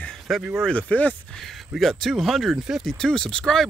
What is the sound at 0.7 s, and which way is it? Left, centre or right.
Speech, left.